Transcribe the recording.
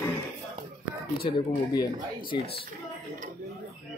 पीछे देखो वो भी है सीट्स।